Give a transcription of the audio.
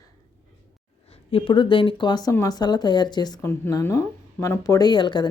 ఇప్పుడు దీనికోసం మసాలా తయారు చేసుకుంటున్నాను. మనం పొడి వేయాలి కదా.